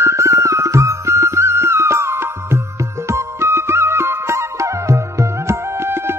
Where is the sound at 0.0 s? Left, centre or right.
Right.